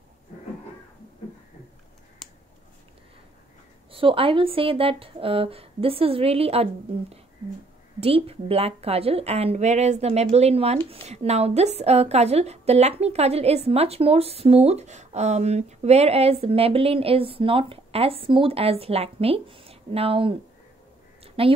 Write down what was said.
So I will say that this is really a deep black kajal, and whereas the Maybelline one, now this kajal, the Lakme kajal is much more smooth, whereas Maybelline is not as smooth as Lakme. Now you